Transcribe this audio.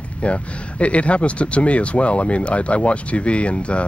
Yeah, it happens to me as well. I mean, I watch TV and